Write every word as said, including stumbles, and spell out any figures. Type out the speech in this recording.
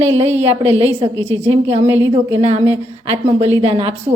લઈ આપણે લઈ શકીએ છીએ. જેમ કે અમે લીધો કે ના, અમે આત્મબલિદાન આપશું.